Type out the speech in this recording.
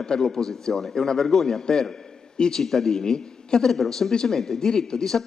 Per l'opposizione, è una vergogna per i cittadini che avrebbero semplicemente diritto di sapere.